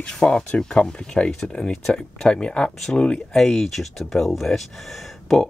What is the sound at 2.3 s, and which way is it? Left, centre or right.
Speech, centre.